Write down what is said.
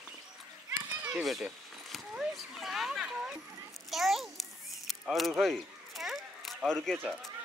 के भेट्यो? अरू खै? अरू के छ?